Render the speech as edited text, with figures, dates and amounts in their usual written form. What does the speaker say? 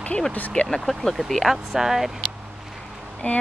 Okay, we're just getting a quick look at the outside. And